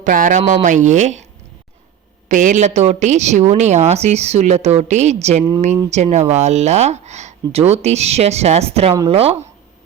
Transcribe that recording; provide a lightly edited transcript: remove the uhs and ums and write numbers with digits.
ప్రారంభమయ్యే పేర్లతోటి శివుని ఆశీస్సులతోటి జన్మించిన వాళ్ళ జ్యోతిష్య శాస్త్రంలో.